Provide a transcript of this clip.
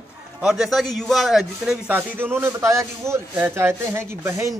और जैसा कि युवा जितने भी साथी थे उन्होंने बताया कि वो चाहते हैं कि बहन।